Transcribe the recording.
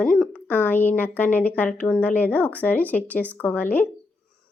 ఈ నెక్ అనేది కరెక్ట్గా ఉందో లేదో ఒకసారి చెక్ చేసుకోవాలి.